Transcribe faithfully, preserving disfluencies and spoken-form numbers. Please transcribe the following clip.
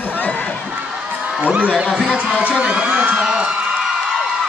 โอ้เหนื่อยอ่ะพี่กระชาช่วยหน่อยครับพี่กระชา